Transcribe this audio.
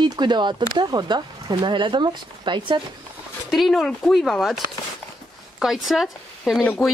Siit, kui te vaatate, oota, teeme heledamaks, päitsed. Triinul kuivavad kaitsved ja minu.